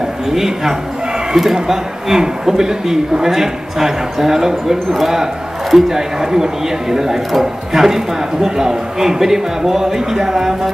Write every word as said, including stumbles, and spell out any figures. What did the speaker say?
แบบนี้ ครับ คุณจะทำบ้าง อืม มันเป็นเรื่องดีถูกไหมฮะ จริงใช่ครับ นะฮะแล้วผมก็รู้สึกว่าดีใจนะฮะที่วันนี้เห็นหลายๆคน ครับ ไม่ได้มาเพราะพวกเรา อืม ไม่ได้มาเพราะว่าเฮ้ยมีดารามา